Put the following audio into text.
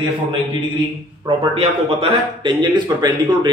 Therefore 90 degree. Property आपको पता है, tangent is perpendicular.